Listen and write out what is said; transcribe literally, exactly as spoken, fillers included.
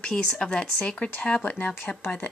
Piece of that sacred tablet now kept by the